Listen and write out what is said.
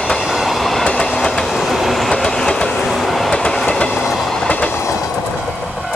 (no speech)